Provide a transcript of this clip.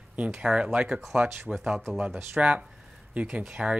You can carry it like a clutch without the leather strap. You can carry